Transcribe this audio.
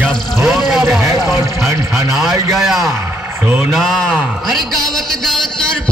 जब ठोक दे तो ठनठनाई गया। सुना। अरे गावत गावत।